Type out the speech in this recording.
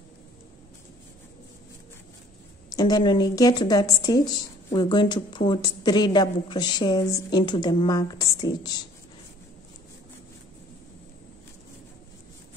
And then when we get to that stitch, we're going to put 3 double crochets into the marked stitch.